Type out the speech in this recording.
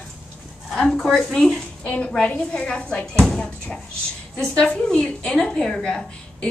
I'm Courtney. And writing a paragraph is like taking out the trash. The stuff you need in a paragraph.